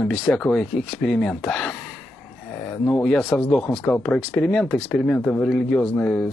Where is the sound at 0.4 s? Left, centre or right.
Centre.